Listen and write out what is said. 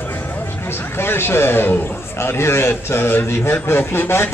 Car Show out here at the Hartville Flea Market.